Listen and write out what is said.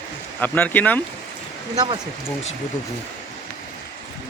আপনার কি নাম? কি নাম আছে? বংশীপদ।